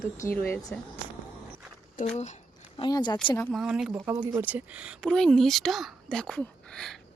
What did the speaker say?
তো কী রয়েছে। তো আমি আর যাচ্ছি না, মা অনেক বকাবকি করছে। পুরো এই নিচটা দেখো।